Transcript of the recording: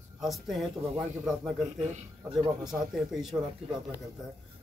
हंसते हैं तो भगवान की प्रार्थना करते हैं और जब आप हंसाते हैं तो ईश्वर आपकी प्रार्थना करता है।